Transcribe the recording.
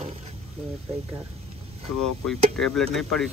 वो कोई टेबलेट नहीं पड़ी?